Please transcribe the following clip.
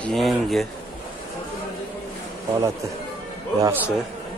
Yangi, holati yaxshi.